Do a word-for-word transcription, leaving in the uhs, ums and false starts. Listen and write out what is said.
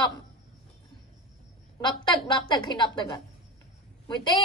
ដបទឹកដបទឹកឃើញដបទឹកអត់មួយទៀត។